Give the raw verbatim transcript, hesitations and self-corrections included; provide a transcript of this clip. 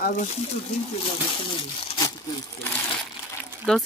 A doscientos veinte la docena de.